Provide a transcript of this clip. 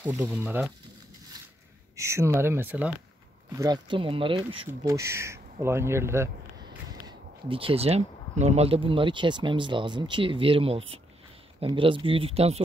Vurdu bunlara. Şunları mesela bıraktım. Onları şu boş olan yerlere dikeceğim. Normalde bunları kesmemiz lazım ki verim olsun. Ben biraz büyüdükten sonra.